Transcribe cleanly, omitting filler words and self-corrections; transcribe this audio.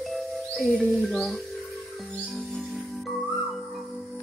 Eri bo.